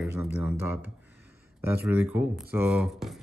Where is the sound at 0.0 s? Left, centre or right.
Centre.